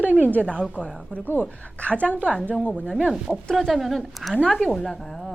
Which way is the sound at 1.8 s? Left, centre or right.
Left.